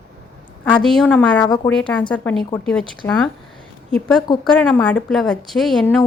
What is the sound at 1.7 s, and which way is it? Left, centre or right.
A woman's voice, centre.